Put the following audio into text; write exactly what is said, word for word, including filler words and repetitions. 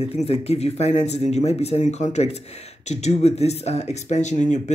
The things that give you finances, and you might be signing contracts to do with this uh, expansion in your business.